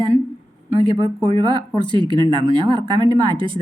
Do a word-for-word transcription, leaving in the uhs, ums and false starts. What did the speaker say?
ഞാൻ നോക്കിയപ്പോൾ കൊഴുവ കുറച്ച് ഇരിക്കുന്നുണ്ടായിരുന്നു. ഞാൻ വറക്കാൻ വേണ്ടി മാറ്റി വെച്ചത്.